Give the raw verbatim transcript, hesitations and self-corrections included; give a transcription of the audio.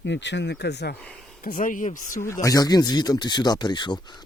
Нічого не казав. Казав, є всюди. А як він звітом ти сюди перейшов?